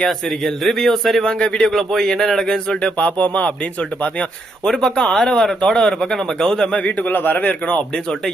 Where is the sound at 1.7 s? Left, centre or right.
Centre.